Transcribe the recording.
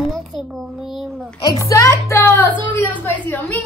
Y domingos. ¡Exacto! Subo videos jueves y domingos.